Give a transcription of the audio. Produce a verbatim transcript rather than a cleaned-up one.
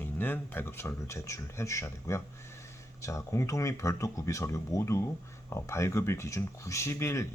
있는 발급 서류를 제출해 주셔야 되고요. 자, 공통 및 별도 구비 서류 모두 어, 발급일 기준 구십 일.